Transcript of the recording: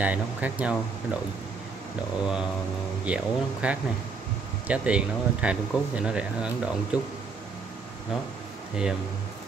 Nó cũng khác nhau, cái độ dẻo nó cũng khác này. Giá tiền nó hàng Trung Quốc thì nó rẻ hơn Ấn Độ một chút đó. Thì.